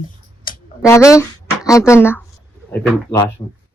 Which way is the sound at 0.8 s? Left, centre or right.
Centre.